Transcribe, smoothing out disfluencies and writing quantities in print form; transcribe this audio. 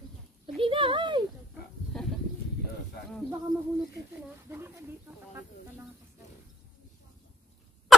Dali na, ay! Baka mahulog ka dyan, ah. Dali na dito. Kapit na lang ako sa'yo.